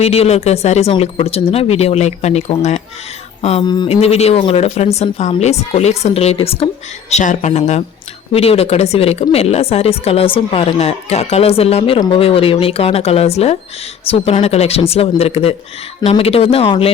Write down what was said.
வீடியோவில் இருக்கிற சாரீஸ் உங்களுக்கு பிடிச்சிருந்துன்னா வீடியோவை லைக் பண்ணிக்கோங்க. இந்த வீடியோ உங்களோட friends and families, colleagues and ரிலேட்டிவ்ஸ்க்கும் share பண்ணுங்கள். வீடியோட கடைசி வரைக்கும் எல்லா சாரீஸ் கலர்ஸும் பாருங்கள். கலர்ஸ் எல்லாமே ரொம்பவே ஒரு யூனிக்கான கலர்ஸில் சூப்பரான கலெக்ஷன்ஸில் வந்திருக்குது. நம்மக்கிட்ட வந்து ஆன்லைன்.